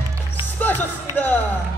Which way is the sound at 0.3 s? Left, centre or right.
Left.